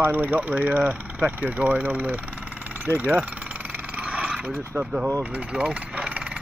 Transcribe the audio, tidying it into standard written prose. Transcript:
Finally got the pecker going on the digger. We just had the hoses wrong.